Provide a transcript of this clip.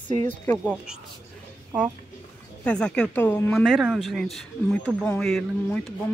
Isso que eu gosto. Ó, apesar que eu tô maneirando, gente. Muito bom ele, muito bom.